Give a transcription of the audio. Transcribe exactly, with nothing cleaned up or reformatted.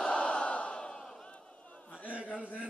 ایہہ گل ذہن۔